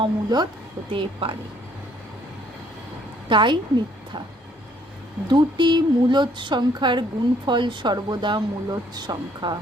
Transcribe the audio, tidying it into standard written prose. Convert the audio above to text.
অমূলদ হতে পারে, তাই মিথ্যা। দুটি মূলদ সংখ্যার গুণফল সর্বদা মূলদ সংখ্যা।